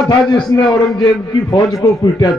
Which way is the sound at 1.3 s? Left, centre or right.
Left.